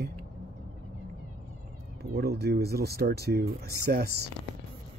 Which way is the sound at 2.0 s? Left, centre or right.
Right.